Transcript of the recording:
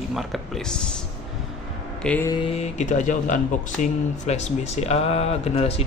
marketplace. Oke, gitu aja untuk unboxing flash BCA generasi.